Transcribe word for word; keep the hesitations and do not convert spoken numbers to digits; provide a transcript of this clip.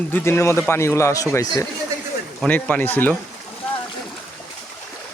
দুই দিনের মধ্যে পানিগুলো শুকাইছে, অনেক পানি ছিল।